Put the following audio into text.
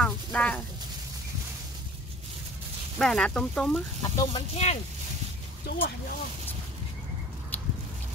ដើរបែណាទុំទុំ អាទុំមិនឆ្ងាញ់ជួយក។